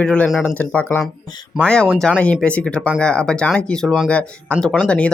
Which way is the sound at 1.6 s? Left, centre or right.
Centre.